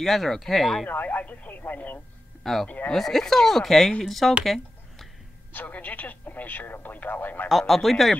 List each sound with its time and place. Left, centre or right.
0.0 s speech: centre
0.8 s speech: left
2.4 s speech: centre
5.5 s speech: left
7.4 s speech: centre